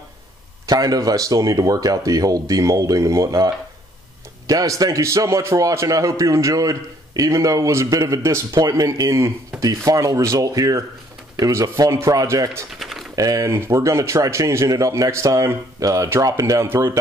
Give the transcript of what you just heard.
Kind of. I still need to work out the whole demolding and whatnot. Guys, thank you so much for watching. I hope you enjoyed. Even though it was a bit of a disappointment in the final result here, it was a fun project, and we're going to try changing it up next time, dropping down throat